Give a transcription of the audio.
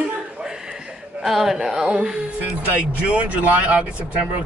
Oh no. Since like June, July, August, September,